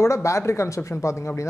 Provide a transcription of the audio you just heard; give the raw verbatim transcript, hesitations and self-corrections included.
இதோட battery consumption பார்த்தீங்க அப்படின்னா.